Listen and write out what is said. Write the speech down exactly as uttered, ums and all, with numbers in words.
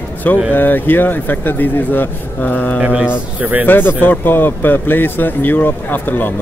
So uh, here, in fact, this is a uh, Heavily surveillance, third or fourth po- p- place in Europe after London.